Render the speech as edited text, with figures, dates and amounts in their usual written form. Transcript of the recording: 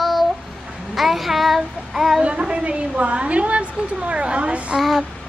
I have Wala na kayo naiwan? You don't have school tomorrow, Ate. I have.